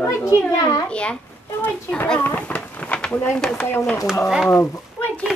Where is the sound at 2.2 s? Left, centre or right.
Left.